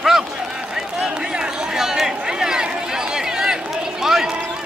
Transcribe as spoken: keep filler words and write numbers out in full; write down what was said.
Crouch。喂。